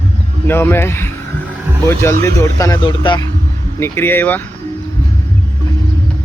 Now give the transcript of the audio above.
ને અમે બહુ જલ્દી દોડતા ને દોડતા નીકળી આવ્યા.